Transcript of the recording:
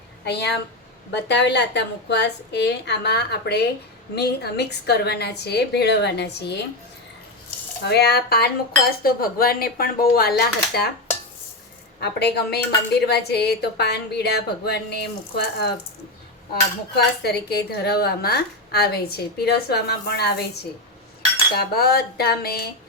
અહીંયા બતાવેલા હતા મુખવાસ, એ આમાં આપણે મિક્સ કરવાના છે, ભેળવવાના છીએ. હવે આ પાન મુખવાસ તો ભગવાનને પણ બહુ વાલા હતા. આપણે ગમે મંદિરમાં જઈએ તો પાન બીડા ભગવાનને મુખવાસ તરીકે ધરાવવામાં આવે છે, પીરસવામાં પણ આવે છે. તો આ બધા મેં